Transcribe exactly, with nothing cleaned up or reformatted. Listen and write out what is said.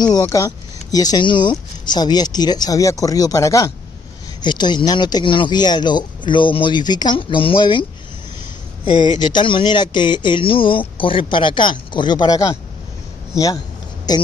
Nudo acá, y ese nudo se había, estirado, se había corrido para acá. Esto es nanotecnología, lo, lo modifican, lo mueven eh, de tal manera que el nudo corre para acá, corrió para acá, ya. En